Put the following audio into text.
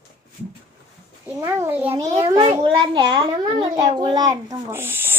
Ina ngeliatnya Ini Teh Wulan ya. Ini Teh Wulan, tunggu.